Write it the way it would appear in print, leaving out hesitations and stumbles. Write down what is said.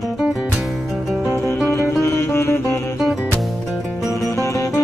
(no speech)